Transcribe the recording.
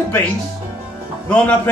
Bass. No, I'm not playing.